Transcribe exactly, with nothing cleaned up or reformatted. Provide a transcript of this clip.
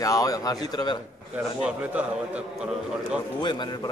Já, já, það hlýtur að vera. Þegar er búið að flauta þá er þetta bara orðið gott. Búið, menn eru bara.